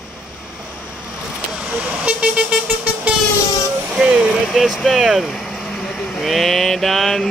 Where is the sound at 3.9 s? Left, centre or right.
Centre.